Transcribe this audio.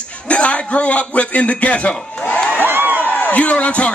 that I grew up with in the ghetto. You know what I'm talking